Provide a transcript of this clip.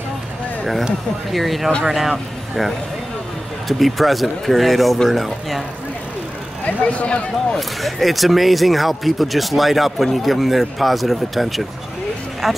Yeah. Period, over and out. Yeah. To be present, period, Yes. over and out. Yeah. It's amazing how people just light up when you give them their positive attention.